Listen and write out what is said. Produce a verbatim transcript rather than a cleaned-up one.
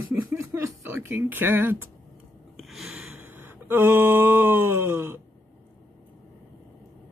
Fucking can't. Oh.